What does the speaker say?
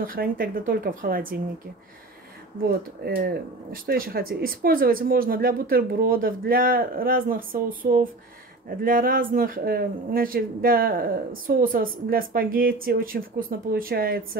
Хранить тогда только в холодильнике. Вот, что еще хотел? Использовать можно для бутербродов, для разных соусов, для разных, значит, для соусов, для спагетти очень вкусно получается.